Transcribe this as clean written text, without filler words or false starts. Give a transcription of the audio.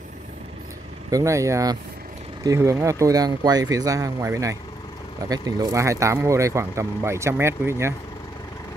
Hướng này, cái hướng tôi đang quay phía ra ngoài bên này là cách tỉnh lộ 328 vô đây khoảng tầm 700 m quý vị nhé.